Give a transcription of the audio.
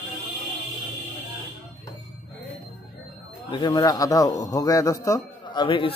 देखिए मेरा आधा हो गया दोस्तों। अभी।